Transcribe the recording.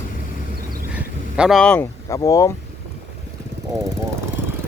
ครับน้องครับผม โอ้โห